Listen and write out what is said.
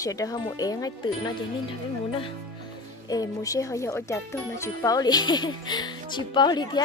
Sawv daws ho mus ev nqaij twm no ces nej nrog peb mus na. Es mus seb ho yog ua cas tuag no tsis paub li, tsis paub li thiab.